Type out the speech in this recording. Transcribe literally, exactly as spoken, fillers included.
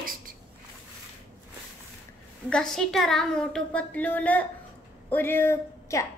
Next ഗസിറ്ററ Motu പത്ലുവില് ഒരു.